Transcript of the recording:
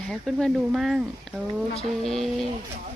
ให้เพื่อนๆดูมั่ง โอเค